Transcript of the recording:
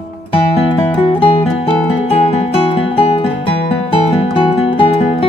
(no speech)